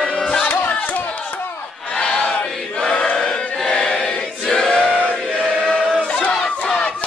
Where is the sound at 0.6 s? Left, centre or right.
Left.